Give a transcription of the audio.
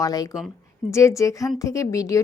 আলাইকুম। যে যেখান থেকে ভিডিও।